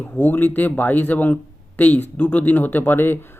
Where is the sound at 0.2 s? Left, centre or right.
Left.